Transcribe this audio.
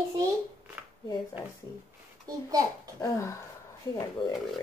See? Yes, I see. He duck. Oh, he got glue everywhere.